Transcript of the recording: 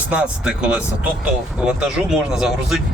16 колеса, тобто вантажу можна загрузити.